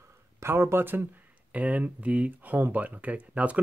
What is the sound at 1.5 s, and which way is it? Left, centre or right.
Speech, right.